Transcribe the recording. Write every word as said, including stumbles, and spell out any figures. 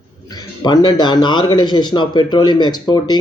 பன்னெண்டு, An Organisation of Petroleum Exporting.